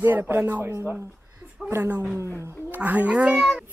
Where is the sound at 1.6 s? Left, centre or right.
Right.